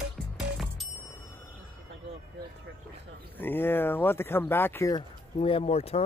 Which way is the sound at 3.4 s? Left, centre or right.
Centre.